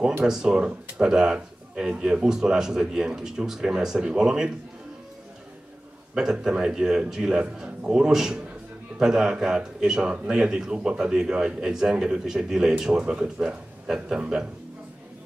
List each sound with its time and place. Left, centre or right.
0.2 s a man's voice: centre
6.1 s a man's voice: centre